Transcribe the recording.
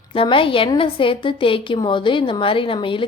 நம்ம எண்ணெய் சேர்த்து தேய்க்கும் போது இந்த மாதிரி நம்ம